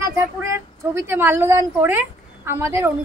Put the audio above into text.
ঠাকুরের ছবিতে মাল্যদান করে আমাদের।